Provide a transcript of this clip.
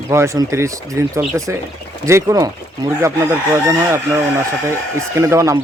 বয়স 29 দিন চলতেছে। যে কোনো মুরগি আপনাদের প্রয়োজন হয়, আপনারা ওনার সাথে স্ক্রিনে দেওয়া নাম্বার।